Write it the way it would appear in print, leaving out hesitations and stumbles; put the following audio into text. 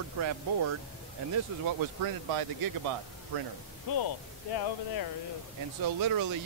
Craft board, and this is what was printed by the Gigabot printer. Cool. Yeah, over there. And so literally